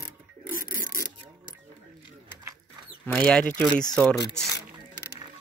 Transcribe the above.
My attitude is so rich.